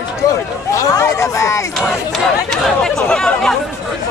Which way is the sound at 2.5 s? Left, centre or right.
Centre.